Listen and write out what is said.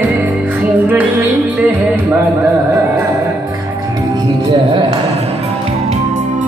흔들릴 때마다 가리라.